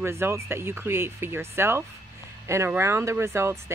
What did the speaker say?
Results that you create for yourself and around the results that